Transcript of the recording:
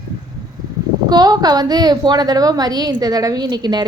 கோவக்காய் வந்து போன தடவை மாதிரியே இந்த தடவையும் இன்றைக்கி நிறைய.